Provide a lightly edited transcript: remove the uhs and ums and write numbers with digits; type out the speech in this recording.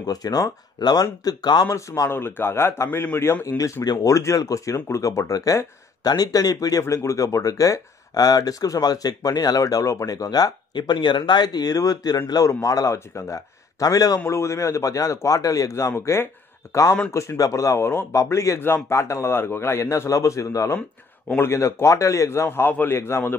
கொஸ்டினும், 11th commerce மாணவர்களுக்காக Tamil medium, English medium original கொஸ்டினும் கொடுக்கப்பட்டிருக்கு. தனித்தனி பிடிஎஃப் லிங்க் கொடுக்கப்பட்டிருக்கு. Description box check பண்ணி நல்லா டவுன்லோட் பண்ணிக்கோங்க. இப்போ நீங்கள் 2022இல் ஒரு மாடலாக வச்சுக்கோங்க. தமிழகம் முழுவதுமே வந்து பார்த்தீங்கன்னா அந்த குவார்டர்லி எக்ஸாமுக்கு common question paper தான் வரும். பப்ளிக் எக்ஸாம் பேட்டர்னில் தான் இருக்கும். ஓகேங்களா? என்ன சிலபஸ் இருந்தாலும் உங்களுக்கு இந்த quarterly exam, half yearly exam வந்து.